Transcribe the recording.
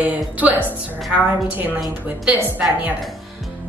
Twists, or how I retain length with this, that, and the other.